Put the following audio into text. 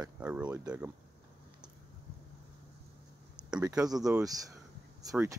I really dig them. And because of those three